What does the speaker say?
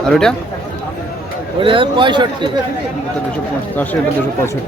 আর ওইটা? ওইটা 65। এটা 285, এটা 265।